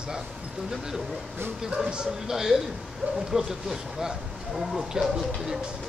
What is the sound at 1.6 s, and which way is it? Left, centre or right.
Speech, right.